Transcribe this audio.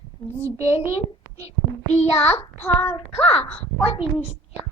Gidelim biraz parka. O demiş.